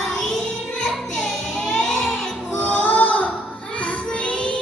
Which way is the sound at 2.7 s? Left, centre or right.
Left.